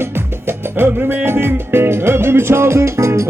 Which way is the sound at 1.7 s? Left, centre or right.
Right.